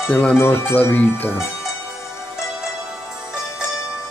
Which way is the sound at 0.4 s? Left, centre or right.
Left.